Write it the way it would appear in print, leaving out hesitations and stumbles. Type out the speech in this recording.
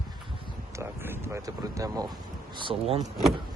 Так, давайте пройдемо в салон.